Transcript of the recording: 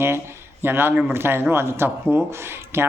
ಎಲ್ಲರನ್ನೂ ಬಿಡ್ತಾಯಿದ್ರು, ಅದು ತಪ್ಪು.